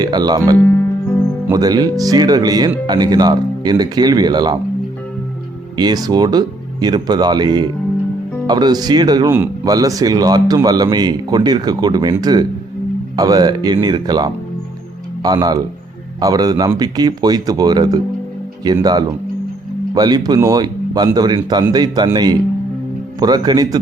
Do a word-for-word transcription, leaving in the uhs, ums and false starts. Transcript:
அல்லாமல் முதலில் சீடர்களை ஏன் அணுகினார் என்ற கேள்வி எழலாம். இயேசுவோடு இருப்பதாலேயே. அவரது சீடர்களும் வல்ல செயல்கள் ஆற்றும் வல்லமை கொண்டிருக்கக்கூடும் என்று அவர் எண்ணியிருக்கலாம். ஆனால் அவரது நம்பிக்கை பொய்த்து போகிறது. என்றாலும் வலிப்பு நோய் வந்தவரின் தந்தை தன்னை புறக்கணித்து.